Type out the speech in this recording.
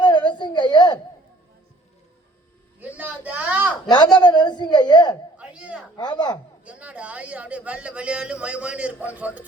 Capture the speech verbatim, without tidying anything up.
நரசிங்க ஐயர். என்னடா? நான் தானே நரசிங்க ஐயர். ஐயரா? ஆமா. என்னடா ஐயர் அப்படியே வெள்ளை வெளியாளு மொய் மொயின்னு இருப்பான்னு சொல்லிட்டு.